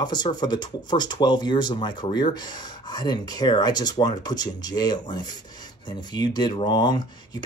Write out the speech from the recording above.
Officer for the first 12 years of my career, I didn't care. I just wanted to put you in jail. And if you did wrong, you